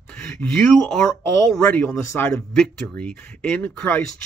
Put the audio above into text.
You are already on the side of victory in Christ.